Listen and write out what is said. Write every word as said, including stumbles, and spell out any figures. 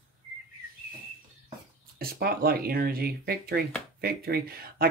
Spotlight energy, victory, victory. Like